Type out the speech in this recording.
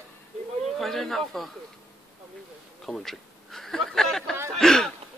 What are you doing that for? Commentary.